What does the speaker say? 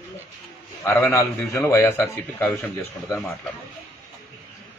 64 డివిజన్లు వైఎస్ఆర్సీపీ కైవసం చేసుకుంటుందని మాట్లాడుతున్నారు.